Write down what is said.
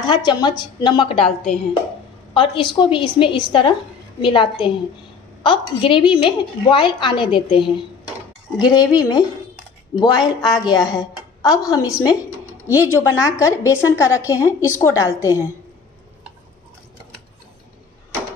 आधा चम्मच नमक डालते हैं और इसको भी इसमें इस तरह मिलाते हैं। अब ग्रेवी में बॉयल आने देते हैं। ग्रेवी में बॉयल आ गया है। अब हम इसमें ये जो बनाकर बेसन का रखे हैं इसको डालते हैं।